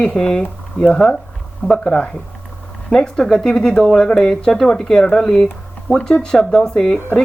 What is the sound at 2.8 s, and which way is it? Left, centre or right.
Speech, centre.